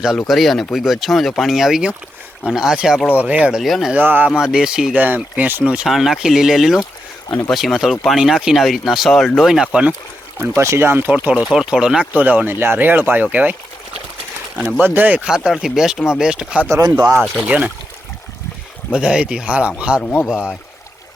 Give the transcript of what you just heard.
ચાલુ કરી અને પૂગ્યો છું. જો પાણી આવી ગયું અને આ છે આપણો રેડ, લ્યો ને. જો આમાં દેશી ગાય ભેંસનું છાણ નાખી લીલે લીલું અને પછી એમાં થોડુંક પાણી નાખીને આવી રીતના સળ ડોઈ નાખવાનું અને પછી જો આમ થોડો થોડો થોડો થોડો નાખતો જવાનો, એટલે આ રેડ પાયો કહેવાય. અને બધાય ખાતરથી બેસ્ટમાં બેસ્ટ ખાતર હોય ને તો આ છે, લ્યો ને. બધાયથી હારામાં હારું હો ભાઈ.